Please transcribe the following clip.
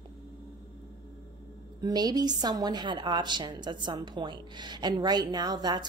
Maybe someone had options at some point, and right now that's